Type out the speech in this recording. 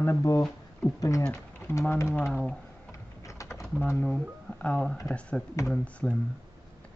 Nebo úplně manual reset even slim.